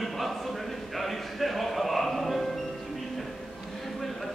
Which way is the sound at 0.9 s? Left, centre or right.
Centre.